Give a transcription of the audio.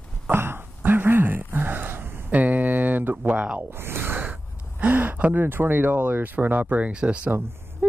All right. And wow. $120 for an operating system.